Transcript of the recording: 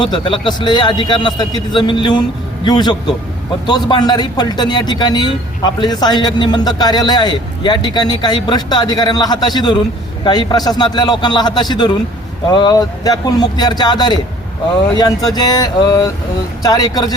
होतं, त्याला कसलेही अधिकार नसतात की ती जमीन लिहून घेऊ शकतो. पण तोच भांडारी फलटण या ठिकाणी आपले जे सहाय्यक निबंधक कार्यालय आहे या ठिकाणी काही भ्रष्ट अधिकाऱ्यांना हाताशी धरून, काही प्रशासनातल्या लोकांना हाताशी धरून त्या कुलमुखत्यारच्या आधारे यांचं जे 4 एकर जे